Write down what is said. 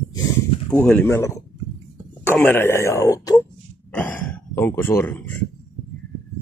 Puhelimella, kun kamera jäi auto. Onko sormus?